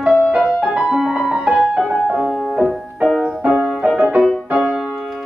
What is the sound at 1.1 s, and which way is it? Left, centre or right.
Music, right.